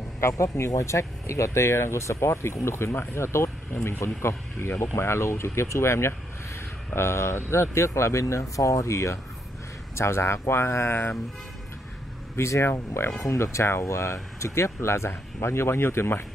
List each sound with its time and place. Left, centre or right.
0.2 s speech: left
9.9 s speech: left
12.4 s speech: left
13.2 s speech: left